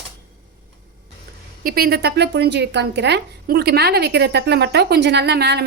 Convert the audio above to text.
இப்போ இந்த தட்டில் புழிஞ்சு காமிக்கிறேன். உங்களுக்கு மேலே வைக்கிற தட்டில் மட்டும் கொஞ்சம் நல்லா மேலே.